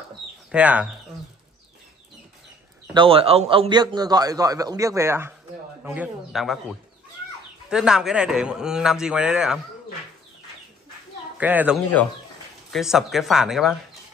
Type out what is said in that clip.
Thế à? Đâu rồi ông Điếc gọi gọi ông Điếc về ạ? Ông Điếc đang vác củi. Thế làm cái này để làm gì ngoài đây đấy ạ? Cái này giống như kiểu cái sập cái phản này các bác.